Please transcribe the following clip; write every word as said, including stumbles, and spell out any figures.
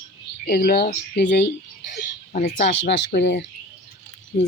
এগুলো নিজেই মানে চাষবাস করে।